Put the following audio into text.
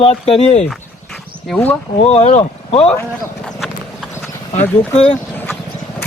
વાત કરીએ. એવું હે? ઓ હેડો હો. આ જો કે.